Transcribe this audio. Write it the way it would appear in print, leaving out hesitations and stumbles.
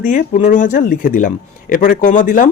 দিয়ে 15,000 লিখে দিলাম। এরপরে কমা দিলাম।